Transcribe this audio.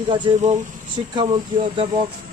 কাছে এবং শিক্ষামন্ত্রী অধ্যাপক।